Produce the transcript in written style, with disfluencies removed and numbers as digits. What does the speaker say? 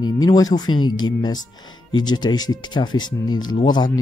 Min wa tufi i yemma-s, yeǧǧa tɛic di tkarfist-nni, d lweḍɛ-nni